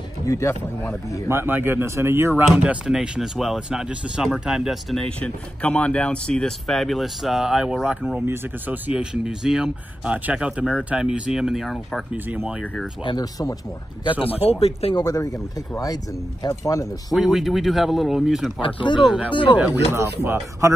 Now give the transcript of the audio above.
You definitely want to be here. My goodness, and a year-round destination as well. It's not just a summertime destination. Come on down, see this fabulous Iowa Rock and Roll Music Association Museum. Check out the Maritime Museum and the Arnold Park Museum while you're here as well. And there's so much more. You got this whole big thing over there. You can take rides and have fun. And there's we do have a little amusement park over there that we love.